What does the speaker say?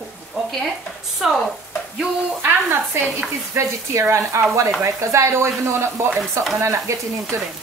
Okay, so I'm not saying it is vegetarian or whatever, because I don't even know nothing about them something and I'm not getting into them.